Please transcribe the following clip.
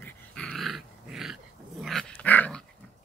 (no speech)